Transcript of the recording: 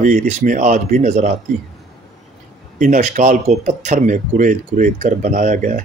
इसमें आज भी नज़र आती हैं। इन अशकाल को पत्थर में कुरेद कुरेद कर बनाया गया है।